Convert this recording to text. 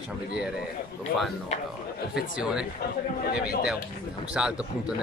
Facciamo vedere, lo fanno alla perfezione. Ovviamente è un salto appunto.